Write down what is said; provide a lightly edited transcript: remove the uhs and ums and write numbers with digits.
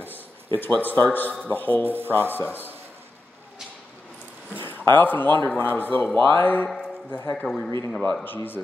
It's what starts the whole process. I often wondered when I was little, why the heck are we reading about Jesus?